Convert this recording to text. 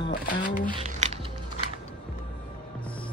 L.